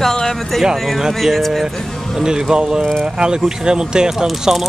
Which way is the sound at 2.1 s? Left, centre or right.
Centre.